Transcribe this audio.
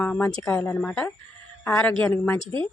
మంచి కాయలు అనమాట, ఆరోగ్యానికి మంచిది.